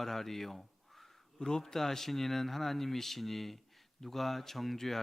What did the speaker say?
부활하리요. 의롭다 하신 이는 하나님이시니 누가 정죄.